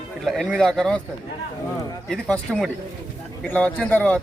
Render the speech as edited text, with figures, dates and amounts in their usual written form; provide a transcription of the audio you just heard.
ఇట్లా 8 ఆకారం వస్తుంది. ఇది ఫస్ట్ ముడి. ఇట్లా వచ్చిన తర్వాత.